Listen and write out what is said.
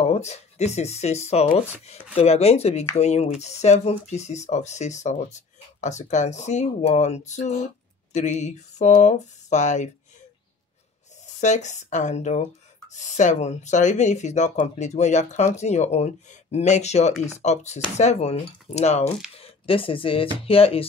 This is sea salt. So we are going to be going with 7 pieces of sea salt. As you can see, 1, 2, 3, 4, 5, 6, and 7. So even if it's not complete, when you are counting your own, make sure it's up to 7. Now this is it. Here is